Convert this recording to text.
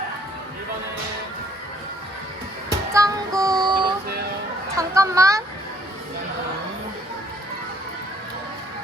짱구. 잠깐만.